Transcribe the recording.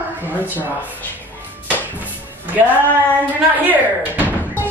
The lights are off. Guys, you're not here.